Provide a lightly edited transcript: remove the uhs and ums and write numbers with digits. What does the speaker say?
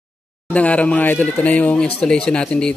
Magandang araw mga idol, ito na yung installation natin dito.